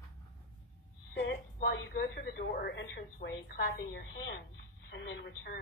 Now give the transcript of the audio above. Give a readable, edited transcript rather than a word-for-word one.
Sit while you go through the door or entranceway, clapping your hands, and then return.